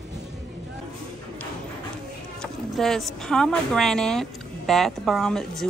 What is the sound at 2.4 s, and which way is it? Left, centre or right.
Speech, centre.